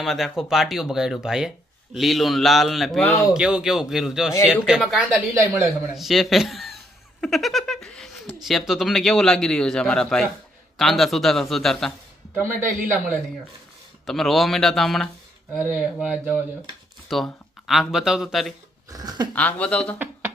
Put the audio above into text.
એમાં આખું પાટિયું બગાડ્યું ભાઈએ. લીલું ને લાલ ને પીળું ને કેવું કેવું કર્યું જો શેફે. યુકેમાં કાંદા લીલાય મળે છે હમણાં. શેફ તો તમને કેવું લાગી રહ્યું છે અમારા ભાઈ કાંદા સુધારતા સુધારતા? ટમેટા લીલા મળે છે અહીંયા. તમે રોવા માંડ્યા હતા હમણાં. અરે વાત જવા દો. તો આંખ બતાવ તો, તારી આંખ બતાવ તો.